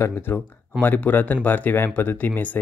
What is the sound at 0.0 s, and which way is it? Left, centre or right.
Speech, left.